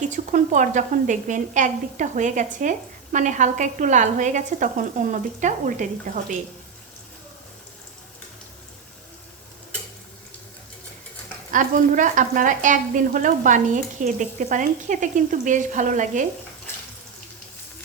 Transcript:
কিছুক্ষণ পর যখন দেখবেন এক দিকটা হয়ে গেছে, মানে হালকা একটু লাল হয়ে গেছে, তখন অন্য দিকটা উল্টে দিতে হবে। আর বন্ধুরা, আপনারা একদিন হলেও বানিয়ে খেয়ে দেখতে পারেন, খেতে কিন্তু বেশ ভালো লাগে।